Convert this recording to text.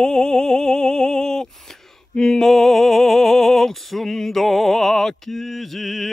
목숨도 아끼지.